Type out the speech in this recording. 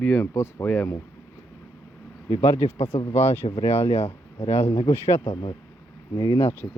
Zrobiłem po swojemu. I bardziej wpasowywała się w realia realnego świata, no nie inaczej.